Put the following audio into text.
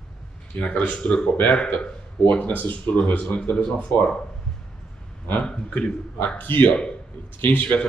Aqui naquela estrutura coberta, ou aqui nessa estrutura do restaurante da mesma forma. Né? Incrível. Aqui, ó, quem estiver